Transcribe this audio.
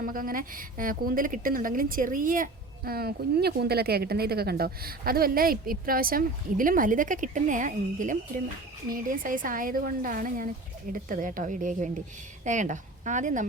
നമുക്കങ്ങനെ കൂന്തൽ കിട്ടുന്നുണ്ടെങ്കിലും ചെറിയ കുഞ്ഞു കൂന്തലൊക്കെയാണ് കിട്ടുന്നത്. ഇതൊക്കെ കണ്ടോ? അതുമല്ല ഇപ്രാവശ്യം ഇതിലും വലുതൊക്കെ കിട്ടുന്നതാണ്, എങ്കിലും ഒരു മീഡിയം സൈസ് ആയതുകൊണ്ടാണ് ഞാൻ എടുത്തത് കേട്ടോ വീഡിയോയ്ക്ക് വേണ്ടി. കണ്ടോ, ആദ്യം.